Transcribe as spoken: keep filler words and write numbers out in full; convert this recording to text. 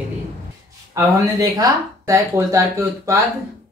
अब हमने देखा है कोलतार के उत्पाद।